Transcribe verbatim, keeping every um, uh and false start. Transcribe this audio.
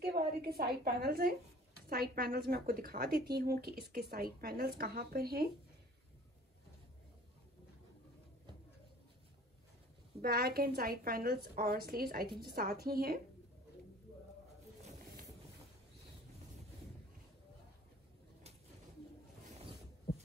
इसके बाद इसके साइड पैनल्स हैं। साइड पैनल्स मैं आपको दिखा देती हूँ कि इसके साइड पैनल्स कहाँ पर हैं। Back and side panels और sleeves I think साथ ही हैं।